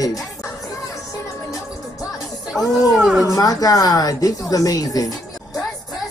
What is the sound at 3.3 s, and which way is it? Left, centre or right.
Speech, left.